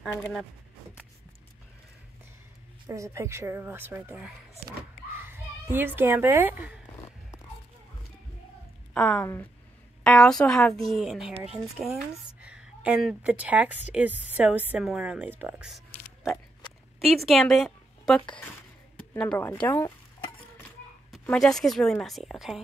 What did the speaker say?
There's a picture of us right there. So, Thieves Gambit. I also have the Inheritance Games, and the text is so similar on these books. But Thieves Gambit, book number 1. Don't. My desk is really messy, okay?